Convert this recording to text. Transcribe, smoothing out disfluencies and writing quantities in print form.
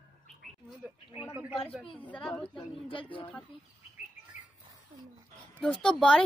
और अभी बारिश भी ज़रा बहुत लग रही है, जल्दी से खाते हैं। दोस्तों बारिश।